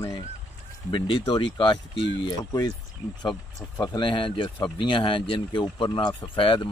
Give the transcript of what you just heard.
ने भिंडी तोरी काश्त की हुई है। कोई सब फसलें हैं जो सब्जियां हैं जिनके ऊपर ना सफ़ेद।